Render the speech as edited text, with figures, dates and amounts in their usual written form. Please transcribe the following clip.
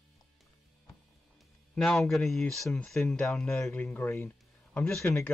Now I'm going to use some thinned down Nurgling Green. I'm just going to go